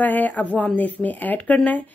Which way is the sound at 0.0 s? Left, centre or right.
Left.